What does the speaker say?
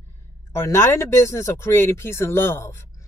Are not in the business of creating peace and love.